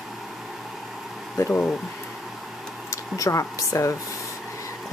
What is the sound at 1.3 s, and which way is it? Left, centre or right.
Speech, left.